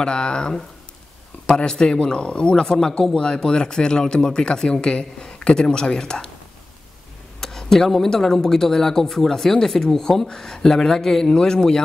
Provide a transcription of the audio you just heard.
Para una forma cómoda de poder acceder a la última aplicación que tenemos abierta. Llega el momento de hablar un poquito de la configuración de Facebook Home. La verdad que no es muy